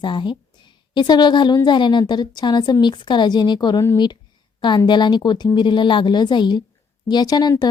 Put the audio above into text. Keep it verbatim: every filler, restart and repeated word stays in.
आहे. हे सगळं घालून झाल्यानंतर छान असं मिक्स करा, जेणेकरून मीठ कांद्याला आणि कोथिंबीरीला लागलं जाईल. याच्यानंतर.